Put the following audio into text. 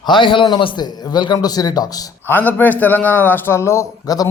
Hi, hello, నమస్తే. Welcome to Siri Talks. Andhra Pradesh, Telangana రాష్ట్రాల్లో గత